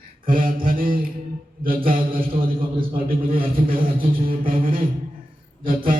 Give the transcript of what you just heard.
खऱ्या अर्थाने ज्यांचा आज राष्ट्रवादी काँग्रेस पार्टीमध्ये अर्जुन पायगुडे ज्यांचा.